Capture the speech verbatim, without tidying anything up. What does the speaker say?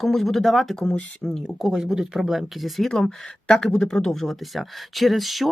Комусь буду давати, комусь ні. У когось будуть проблемки зі світлом, так і буде продовжуватися. Через що?